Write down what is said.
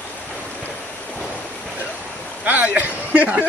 Ay.